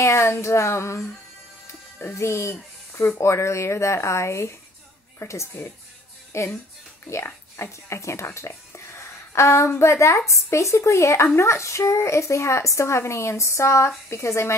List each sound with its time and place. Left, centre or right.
0.0 s a woman's voice: left
2.1 s speech: left
3.2 s a woman's voice: left
5.2 s a woman's voice: left
5.6 s speech: left
6.3 s a woman's voice: left
7.1 s a woman's voice: left